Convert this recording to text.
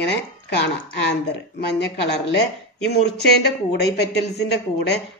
ഇങ്ങനെ കാണാം ആന്തർ മഞ്ഞ കളറിൽ ഈ മുറിച്ചതിന്റെ കൂടെ, ഈ പെറ്റൽസിന്റെ കൂടെ.